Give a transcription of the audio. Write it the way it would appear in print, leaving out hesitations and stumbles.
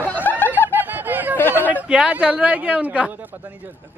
क्या चल रहा है क्या उनका? पता नहीं चलता।